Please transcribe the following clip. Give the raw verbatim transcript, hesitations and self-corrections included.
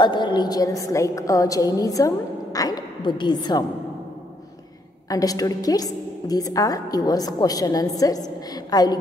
Other religions like uh, Jainism and Buddhism. Understood, kids? These are your question answers. I will.